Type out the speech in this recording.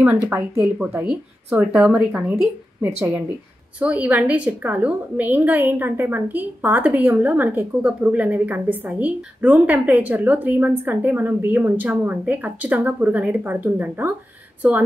మనకి పైకి తేలిపోతాయి. So turmeric అనేది మీరు చేయండి. సో ఇవండి చిట్కాలు. మెయిన్గా ఏంటంటే మనకి పాత బియ్యంలో మనకి ఎక్కువగా పురుగులు అనేవి కనిపిస్తాయి. రూమ్ టెంపరేచర్లో 3 మంత్స్ కంటే మనం బియ్యం ఉంచాము అంటే ఖచ్చితంగా పురుగు అనేది పడుతుందంట. సో